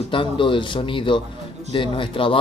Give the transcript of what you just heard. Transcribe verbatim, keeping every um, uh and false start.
Disfrutando del sonido de nuestra.